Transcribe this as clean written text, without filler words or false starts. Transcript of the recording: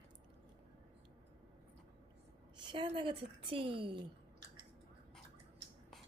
시원하고 좋지?